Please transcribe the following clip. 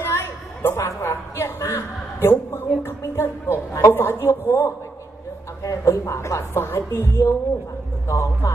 เลย สองฝาสองฝา เยี่ยมมาก เดี๋ยวเมากลับไม่ได้เอาฝาเดียวพอ เอาแค่สองฝาก่อน ฝาเดียว สองฝา